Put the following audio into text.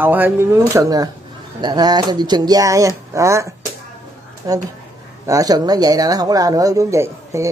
Hay nhú sừng nè, sừng da nha. Đó. Sừng nó vậy là nó không có ra nữa chú anh chị. Thì.